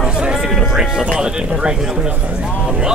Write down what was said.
Break.